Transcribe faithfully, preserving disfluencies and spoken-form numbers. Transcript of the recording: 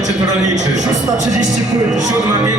Czy rolniczy. Szósta trzydzieści płyt. Siódma.